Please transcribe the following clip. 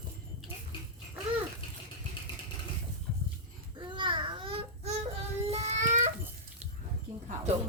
กินข้าว